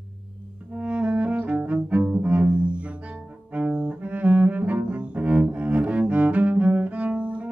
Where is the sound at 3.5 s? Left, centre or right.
Right.